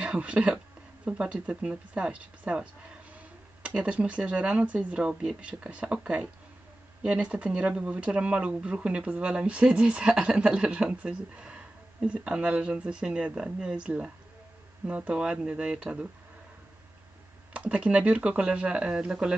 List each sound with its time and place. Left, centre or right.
0.0 s speech: centre
17.6 s speech: centre